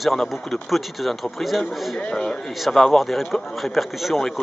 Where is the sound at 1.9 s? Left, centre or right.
Centre.